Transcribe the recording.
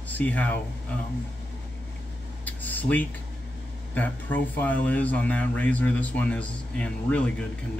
See how sleek that profile is on that razor. This one is in really good condition.